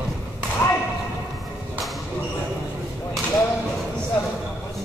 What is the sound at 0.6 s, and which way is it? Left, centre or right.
Thump, left.